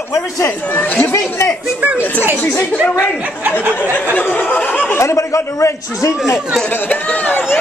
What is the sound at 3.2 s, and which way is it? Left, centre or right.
Speech, right.